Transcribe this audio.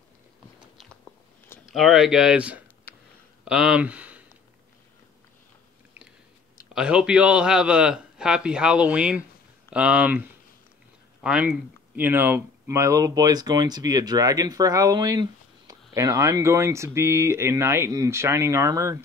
Alright, guys. I hope you all have a happy Halloween. My little boy's going to be a dragon for Halloween, and I'm going to be a knight in shining armor.